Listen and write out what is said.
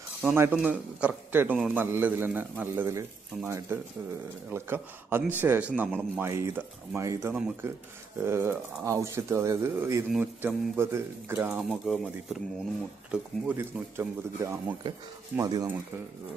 നന്നായിട്ടൊന്ന് കറക്റ്റായിട്ടൊന്ന് നല്ല ഇതിൽ തന്നെ നല്ലതിൽ നന്നായിട്ട് ഇളക്കുക. അതിനുശേഷം നമ്മൾ മൈദ നമുക്ക് ആവശ്യത്തിന്, അതായത് 250 ഗ്രാമൊക്കെ മതി. ഇപ്പോൾ ഒരു 3 മുട്ട എടുക്കുമ്പോൾ ഒരു 250 ഗ്രാമൊക്കെ മതി നമുക്ക്.